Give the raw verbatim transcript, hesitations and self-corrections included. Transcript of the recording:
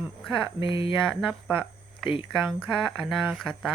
คะเมยะ นัปปะติกังคะ อนาคะตัง.